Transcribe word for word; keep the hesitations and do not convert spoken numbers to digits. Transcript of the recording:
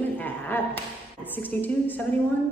At sixty-two seventy-one.